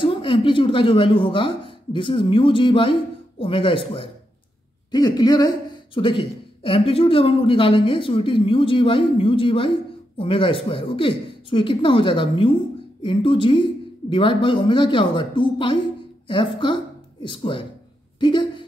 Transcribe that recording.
Maximum amplitude का जो value होगा this is mu g by omega square, ठीक है, क्लियर है। सो देखिए एम्पलीट्यूड जब हम लोग निकालेंगे so it is mu g by omega square, okay. So ये कितना हो जाएगा, mu into g divide by omega क्या होगा, 2 पाई एफ का स्क्वायर, ठीक है।